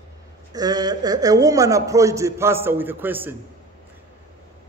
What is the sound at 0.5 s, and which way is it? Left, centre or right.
A man's voice, centre.